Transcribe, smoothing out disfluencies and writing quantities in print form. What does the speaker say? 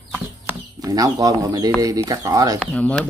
Mày nấu cơm rồi mày đi cắt cỏ đây. Mới.